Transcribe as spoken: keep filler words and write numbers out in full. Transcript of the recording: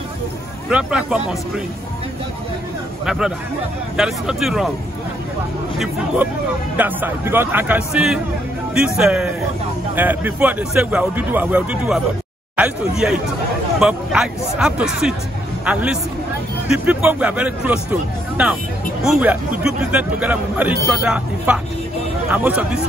Biafra come on screen. My brother, there is nothing wrong if we go that side, because I can see this uh, uh, before they say we are Oduduwa, we are Oduduwa, but I used to hear it, but I have to sit and listen. The people we are very close to now, who we, are, we do business together, we marry each other, in fact, and most of these.